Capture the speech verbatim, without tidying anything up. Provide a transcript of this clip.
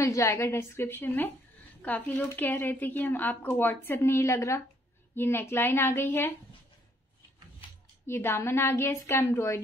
मिल जाएगा डिस्क्रिप्शन में। काफ़ी लोग कह रहे थे कि हम आपका व्हाट्सएप नहीं लग रहा। ये नेकलाइन आ गई है, ये दामन आ गया इसका, एम्ब्रॉयडरी।